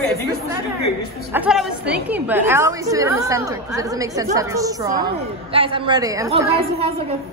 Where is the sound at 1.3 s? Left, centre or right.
Centre.